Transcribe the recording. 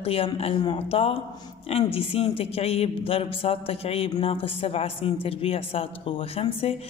قيم المعطاة. عندي س تكعيب ضرب ص تكعيب ناقص 7 س تربيع ص قوة 5.